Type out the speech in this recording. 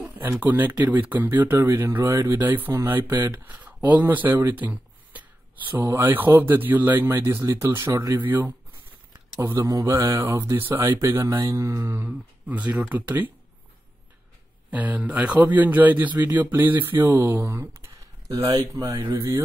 And connect it with computer, with Android, with iPhone, iPad, almost everything. So I hope that you like my this little short review of the mobile of this iPega 9023, and I hope you enjoy this video. Please, if you like my review,